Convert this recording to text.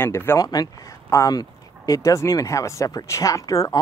Development. It doesn't even have a separate chapter.